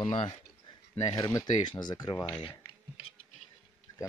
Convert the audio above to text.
Вона не герметично закриває. Така.